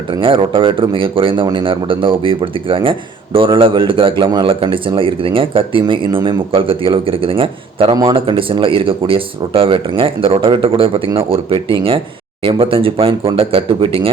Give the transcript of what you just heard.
Rotavator மிக குறைந்த மணி நேரம் மட்டும்தான் உபயோகப்படுத்திக்கிறாங்க. டோரெல்லாம் வெல்டு கிராக் இல்லாமல் நல்ல கண்டிஷனில் இருக்குதுங்க. கத்தியுமே இன்னுமே முக்கால் கத்தி அளவுக்கு இருக்குதுங்க. தரமான கண்டிஷனில் இருக்கக்கூடிய ரொட்டாவேட்டருங்க. இந்த ரொட்டாவேட்டர் கூட பார்த்தீங்கன்னா ஒரு பெட்டிங்க, 85 பாயிண்ட் கொண்ட கட்டு பெட்டிங்க.